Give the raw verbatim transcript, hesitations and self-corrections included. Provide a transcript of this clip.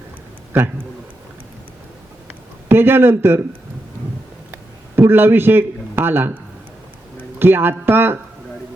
काय त्याच्यानंतर पुढला विषय आला की आता.